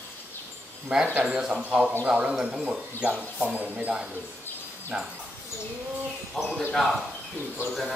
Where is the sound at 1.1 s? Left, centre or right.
Centre.